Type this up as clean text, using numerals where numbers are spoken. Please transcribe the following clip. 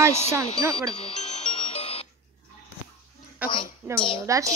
Sonic, not whatever. Okay, there we go. That's